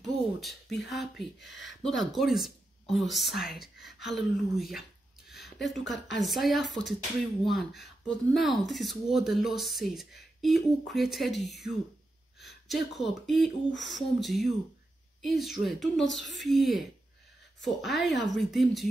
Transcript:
Bold, be happy. Know that God is on your side. Hallelujah. Let's look at Isaiah 43:1. But now this is what the Lord says. He who created you, Jacob, he who formed you, Israel, do not fear, for I have redeemed you.